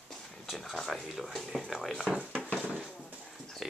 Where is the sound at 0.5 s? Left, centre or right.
Centre.